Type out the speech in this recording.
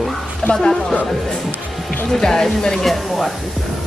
About that long. Okay, guys, I'm gonna get watch this.